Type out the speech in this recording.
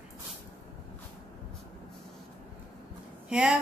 Here.